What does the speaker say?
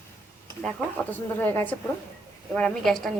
দেখো কত সুন্দর হয়ে গেছে পুরো। এবার আমি গ্যাসটা।